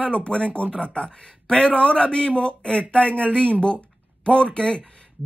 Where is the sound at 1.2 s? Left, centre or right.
Left.